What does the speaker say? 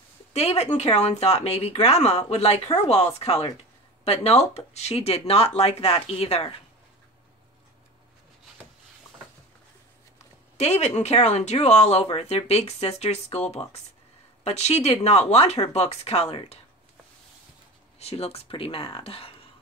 David and Carolyn thought maybe Grandma would like her walls colored, but nope, she did not like that either. David and Carolyn drew all over their big sister's school books, but she did not want her books colored. She looks pretty mad.